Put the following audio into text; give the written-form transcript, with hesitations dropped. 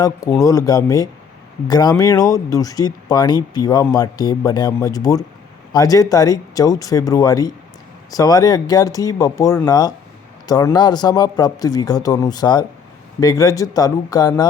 કુણોલ ગામે ગ્રામીણો દૂષિત પાણી પીવા માટે બન્યા મજબૂર. આજે તારીખ 14 ફેબ્રુઆરી સવારે 11થી બપોરના 3ના અરસામાં પ્રાપ્ત વિગતો અનુસાર મેઘરજ તાલુકાના.